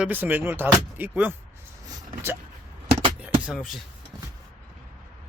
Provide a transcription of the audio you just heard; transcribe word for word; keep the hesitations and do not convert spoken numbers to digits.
서비스 매뉴얼 다 있고요. 자, 이상 없이.